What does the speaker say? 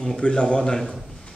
On peut l'avoir dans le cou.